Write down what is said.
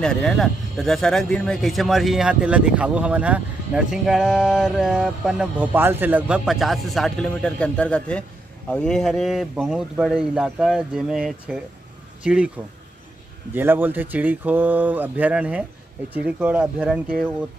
हरे, है ना। तो दशहरा के दिन में कैसे मरही यहाँ तेला दिखाबो हमन हा। नरसिंहगढ़ अपन भोपाल से लगभग 50 से 60 किलोमीटर के अंतर्गत है। और ये हरे बहुत बड़े इलाका जेमे है चिड़ीखो, जेला बोलते चिड़ीखो अभ्यारण्य है। ये चिड़ीखो अभ्यारण्य के वो।